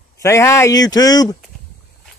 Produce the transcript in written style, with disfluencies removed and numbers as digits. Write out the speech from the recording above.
Say hi, YouTube.